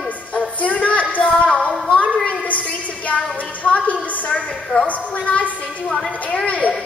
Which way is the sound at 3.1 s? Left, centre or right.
Left.